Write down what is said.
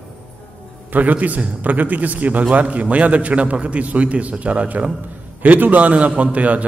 प्रकृति से है। प्रकृति किसकी है? भगवान की। मया दक्षिणा प्रकृति सोईते सचाराचरम हेतु दान न कौन्तेय।